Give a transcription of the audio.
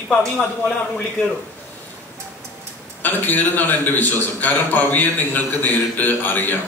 ഈ പവിയും അതുപോലെ നമ്മുടെ ഉള്ളിൽ കയറും. അത് കേറുന്നാണ് എന്റെ വിശ്വാസം. കാരണം പവിയെ നിങ്ങൾക്ക് നേരിട്ട് അറിയാം.